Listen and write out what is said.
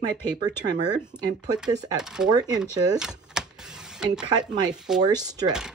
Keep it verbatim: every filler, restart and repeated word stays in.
My paper trimmer and put this at four inches and cut my four strips.